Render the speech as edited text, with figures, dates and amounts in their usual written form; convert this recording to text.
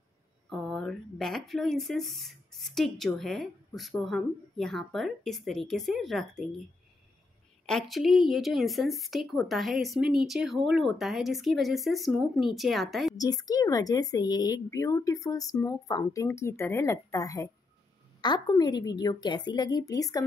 और back flow incense stick जो है उसको हम यहाँ पर इस तरीके से रख देंगे। एक्चुअली ये जो इंसेंस स्टिक होता है इसमें नीचे होल होता है जिसकी वजह से स्मोक नीचे आता है, जिसकी वजह से ये एक beautiful smoke fountain की तरह लगता है। आपको मेरी वीडियो कैसी लगी प्लीज़ कमेंट।